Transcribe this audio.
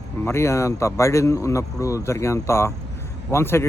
మరీ అంత బైడెన్ ఉన్నప్పుడు జరిగినంత వన్ సైడెడ్.